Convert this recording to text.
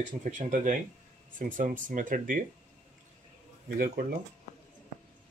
ইনফেকশনটা যাই Simpson's method দিয়ে measure করলাম।